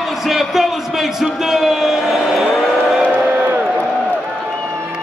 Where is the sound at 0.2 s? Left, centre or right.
Centre.